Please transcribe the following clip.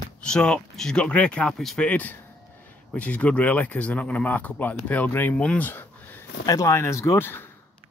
So she's got grey carpets fitted, which is good really, because they're not going to mark up like the pale green ones. Headliner's good.